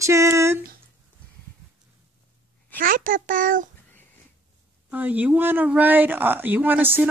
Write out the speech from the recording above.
Jen. Hi, Popo. You want to ride? You want to sit